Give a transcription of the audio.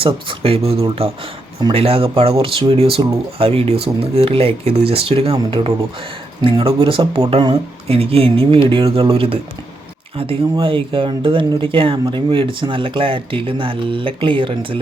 Subscribe ചെയ്തോട്ടാ. നമ്മുടെ കയ്യിൽ ആകെപ്പാടെ കുറച്ച് വീഡിയോസ് ഉള്ളൂ. ആ വീഡിയോസ് ഒന്ന് കയറി ലൈക്ക് ചെയ്തു ജസ്റ്റ് ഒരു കമൻറ്റ് ഇട്ടുള്ളൂ. നിങ്ങളുടെ ഒക്കെ ഒരു സപ്പോർട്ടാണ് എനിക്ക് ഇനി വീഡിയോ എടുക്കാനുള്ളൊരിത്. അധികം വൈകാണ്ട് തന്നെ ഒരു ക്യാമറയും മേടിച്ച് നല്ല ക്ലാരിറ്റിയിൽ നല്ല ക്ലിയറൻസിൽ.